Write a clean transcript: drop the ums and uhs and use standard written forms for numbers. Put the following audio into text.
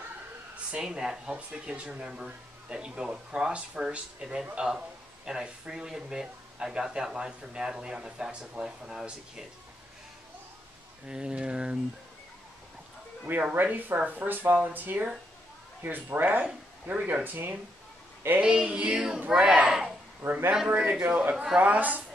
Saying that helps the kids remember that you go across first and then up, and I freely admit I got that line from Natalie on The Facts of Life when I was a kid. And we are ready for our first volunteer. Here's Brad. Here we go, team. AU Brad. Remember to go across.